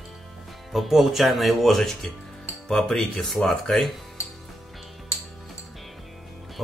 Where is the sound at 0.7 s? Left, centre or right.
Centre.